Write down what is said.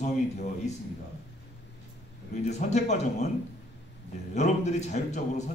구성이 되어 있습니다. 그리고 이제 선택 과정은 이제 여러분들이 자율적으로.